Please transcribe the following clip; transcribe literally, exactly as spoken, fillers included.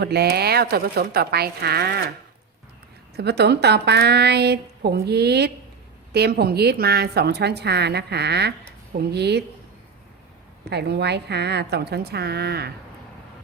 หมดแล้วส่วนผสมต่อไปค่ะ ส่วนผสมต่อไป ผงยีสต์เตรียมผงยีสต์มาสองช้อนชานะคะ ผงยีสต์ ใส่ลงไว้ค่ะสองช้อนชา